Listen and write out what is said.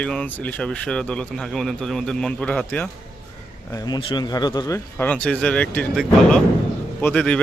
গঞ্জ, ইলিশা বিশ্বের দৌলতন, হাকিমুদ্দিন, তজুমুদ্দিন, মনপুরা, হাতিয়া, মুন্সিগঞ্জ ঘাটও ধরবে। ফারহান সিরিজের একটি দিক ভালো, প্রতিদিন।